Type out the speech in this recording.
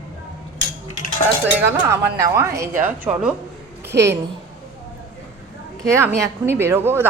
ব্যাস হয়ে গেল আমার নেওয়া। এই যাও, চলো খেয়ে নি, খেয়ে আমি এখনই বেরোবো।